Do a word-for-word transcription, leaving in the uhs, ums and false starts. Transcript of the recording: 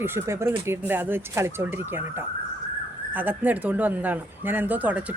Tissue paper കിട്ടിയിട്ടുണ്ട്, അത് വെച്ച് കളിച്ചുകൊണ്ടിരിക്കുകയാണ് കേട്ടോ. അകത്തുനിന്ന് എടുത്തുകൊണ്ട് വന്നതാണ്. ഞാൻ എന്തോ തുടച്ചിട്ട്.